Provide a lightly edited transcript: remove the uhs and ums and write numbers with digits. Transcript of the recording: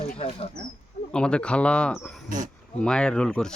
আমাদের খালা মায়ের রোল করছে।